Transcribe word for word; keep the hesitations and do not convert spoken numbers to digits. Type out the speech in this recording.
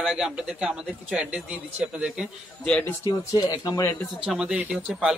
আগে আপনাদেরকে আমাদের কিছু অ্যাড্রেস দিয়ে দিচ্ছি আপনাদেরকে। যে অ্যাড্রেসটি হচ্ছে, এক নম্বর অ্যাড্রেস হচ্ছে আমাদের, এটি হচ্ছে পাল।